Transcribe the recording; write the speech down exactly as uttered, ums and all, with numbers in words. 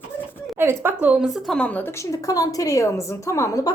Evet, baklavamızı tamamladık. Şimdi kalan tereyağımızın tamamını